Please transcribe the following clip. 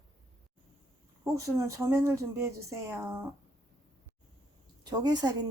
국수는 소면을 준비해 주세요. 조개살인.